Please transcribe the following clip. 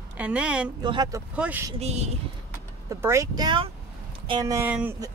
And then you'll have to push the brake down, and then